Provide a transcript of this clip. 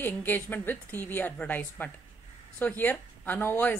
Engagement with TV advertisement. So here ANOVA is